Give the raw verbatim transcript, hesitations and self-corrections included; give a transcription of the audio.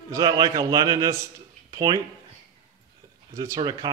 Is that like a Leninist point? Is it sort of